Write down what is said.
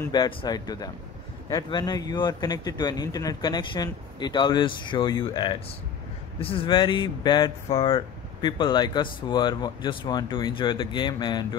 Bad side to them, that when you are connected to an internet connection, it always show you ads. This is very bad for people like us who are just want to enjoy the game and do.